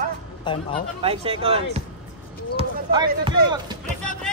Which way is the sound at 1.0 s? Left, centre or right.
Centre.